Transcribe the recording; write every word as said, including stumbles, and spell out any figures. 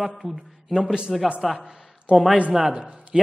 A tudo e não precisa gastar com mais nada. E